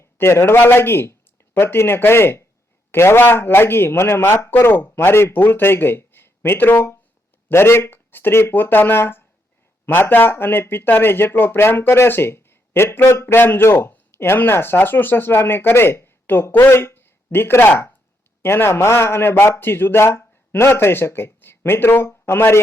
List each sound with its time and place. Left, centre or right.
0.0 s a man's voice: left